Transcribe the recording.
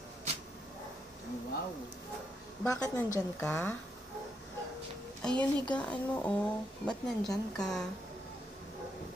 Wow. Bakit nandyan ka? Ayun, higaan mo, oh. Ba't nandyan ka?